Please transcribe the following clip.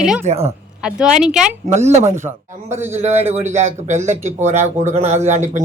അധ്വാനിക്കാൻ നല്ല മനസ്സാണ്. 50 കിലോയുടെ ഒരു ചാക്ക് പെല്ലറ്റ് ഇപ്പോൾ ഒരാൾ കൊടുക്കണം. അത് കാരണം ഇപ്പം.